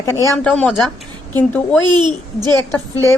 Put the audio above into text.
দেখেন এই আমটাও মজা, কিন্তু ওই যে একটা।